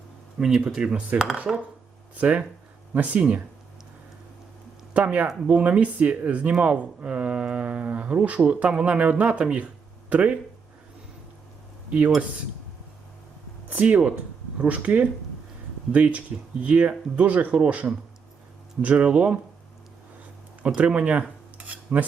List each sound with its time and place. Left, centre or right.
0.3 s speech: centre
1.5 s speech: centre
2.1 s speech: right
4.9 s speech: right
11.9 s speech: right
13.7 s speech: right
20.6 s cutlery: right